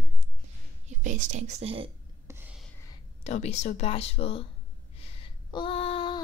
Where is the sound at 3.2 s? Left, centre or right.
Left.